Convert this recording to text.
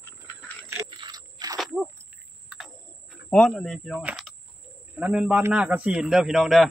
ຮ້ອນອັນນີ້ພີ່ນ້ອງ. ອັນນັ້ນແມ່ນບ້ານນາກະສີນເດີພີ່ນ້ອງເດີ.